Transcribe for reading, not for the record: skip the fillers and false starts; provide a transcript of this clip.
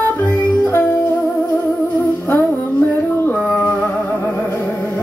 Warbling of a meadowlark.